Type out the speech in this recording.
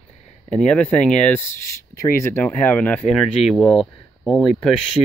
And the other thing is, trees that don't have enough energy will only push